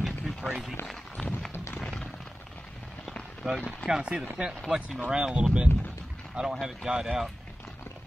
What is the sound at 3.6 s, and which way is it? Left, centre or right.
Speech, centre.